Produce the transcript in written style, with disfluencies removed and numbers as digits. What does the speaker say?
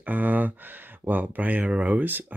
Well, Briareos.